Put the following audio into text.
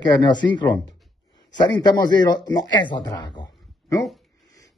Tekerni a szinkront? Szerintem azért, na ez a drága. Jó?